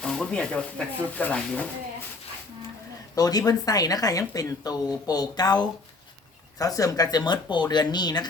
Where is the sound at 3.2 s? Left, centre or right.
Left.